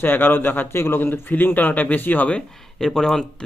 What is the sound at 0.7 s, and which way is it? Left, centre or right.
A man's voice, left.